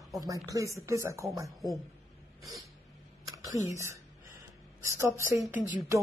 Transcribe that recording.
Of my place, the place I call my home. Please, stop saying things you don't.